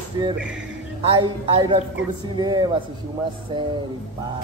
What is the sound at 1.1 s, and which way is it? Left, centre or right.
Speech, centre.